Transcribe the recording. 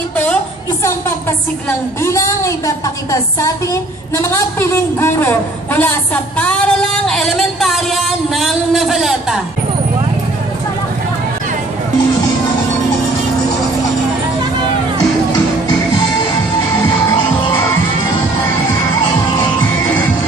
Ito, isang pampasiglang bilang ay ipapakita sa atin ng mga piling guro mula sa Paaralang Elementarya ng Noveleta.